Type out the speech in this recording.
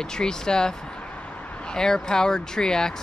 Tristuff air-powered tree axe.